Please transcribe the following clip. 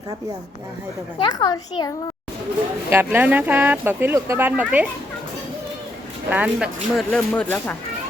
ครับย่าให้ตะวัน ย่าขอเสียงหน่อย กลับแล้วนะครับบอกที่ลูกตะวันบอกดิ ร้านมืดเริ่มมืดแล้วค่ะ